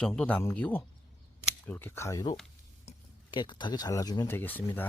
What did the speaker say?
정도 남기고 이렇게 가위로 깨끗하게 잘라주면 되겠습니다.